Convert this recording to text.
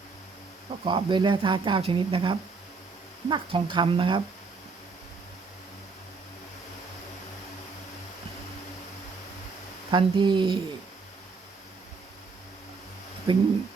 ประกอบด้วยแร่ธาตุ9ชนิดนะครับ หนักทองคำนะครับ ท่านที่ เป็น